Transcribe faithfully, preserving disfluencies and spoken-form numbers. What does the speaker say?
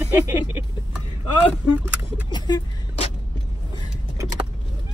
Oh.